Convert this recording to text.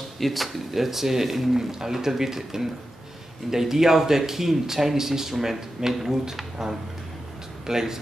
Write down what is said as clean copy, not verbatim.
It's in a little bit in the idea of the qin Chinese instrument made wood and plays.